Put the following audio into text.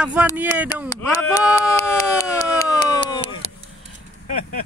Avoinier, donc bravo.